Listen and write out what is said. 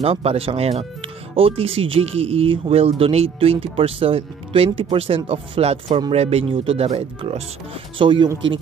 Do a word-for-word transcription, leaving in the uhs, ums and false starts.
No? Para siyang ayan, no? O T C J K E will donate twenty percent, twenty percent of platform revenue to the Red Cross. So yung kinikita